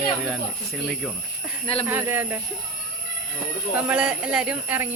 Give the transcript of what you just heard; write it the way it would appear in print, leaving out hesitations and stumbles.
സിനിമയ്ക്ക് പോകണം. അതെ അതെ. നമ്മള് എല്ലാരും ഇറങ്ങി.